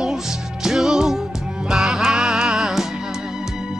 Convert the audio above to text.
To mine.